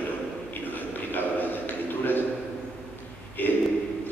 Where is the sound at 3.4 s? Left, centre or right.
Left.